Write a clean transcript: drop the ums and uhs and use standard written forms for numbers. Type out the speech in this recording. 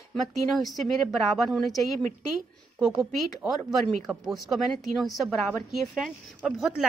मैं तीनों हिस्से मेरे बराबर होने चाहिए, मिट्टी, कोकोपीट और वर्मी कंपोस्ट को मैंने तीनों हिस्से बराबर किए फ्रेंड। और बहुत